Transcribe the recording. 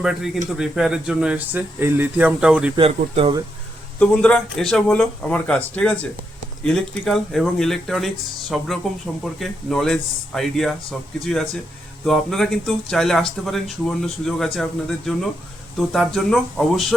Battery কিন্তু রিপেয়ারের জন্য এসছে, এই লিথিয়ামটাও রিপেয়ার করতে হবে। তো বন্ধুরা, এসব হলো আমার কাজ, ঠিক আছে? ইলেকট্রিক্যাল এবং ইলেকট্রনিক্স সব রকম সম্পর্কে নলেজ, আইডিয়া সব কিছুই আছে। তো আপনারা কিন্তু চাইলে আসতে পারেন, সুবর্ণ সুযোগ আছে আপনাদের জন্য। তো তার জন্য অবশ্যই।